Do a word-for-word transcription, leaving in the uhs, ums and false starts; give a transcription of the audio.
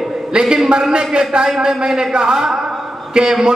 लेकिन मरने के टाइम में मैंने कहा कि।